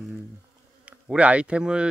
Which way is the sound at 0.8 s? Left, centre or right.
Centre.